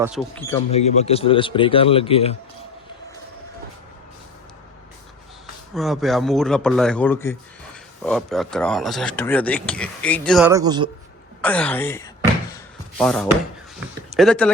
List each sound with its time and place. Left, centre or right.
0.0 s speech: centre
0.7 s speech: centre
5.7 s speech: centre
11.4 s a sound: centre
14.2 s speech: centre